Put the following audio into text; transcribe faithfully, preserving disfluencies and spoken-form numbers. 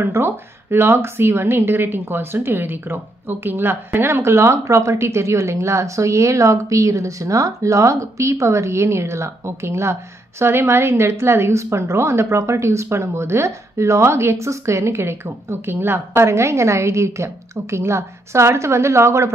பண்ணுறோம்? Log C one integrating constant எழுதிக்கிறோம், ஓகேங்களா? நமக்கு லாக் ப்ராப்பர்ட்டி தெரியும் இல்லைங்களா? ஸோ ஏ லாக் பி இருந்துச்சுன்னா lock B power ஏன்னு எழுதலாம், ஓகேங்களா? ஸோ அதே மாதிரி இந்த இடத்துல அதை யூஸ் பண்ணுறோம். அந்த ப்ராப்பர்ட்டி யூஸ் பண்ணும்போது லாக் எக்ஸ் ஸ்கொயர்னு கிடைக்கும், ஓகேங்களா? பாருங்கள், இங்கே நான் எழுதியிருக்கேன், ஓகேங்களா? ஸோ அடுத்து வந்து லாகோட.